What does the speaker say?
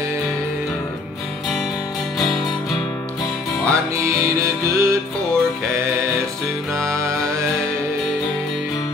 I need a good forecast tonight.